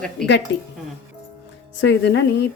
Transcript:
ಗಟ್ಟಿ. ಸೊ ಇದನ್ನು.